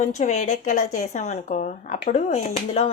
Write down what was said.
కొంచెం వేడెక్కేలా చేసామనుకో, అప్పుడు ఇందులో.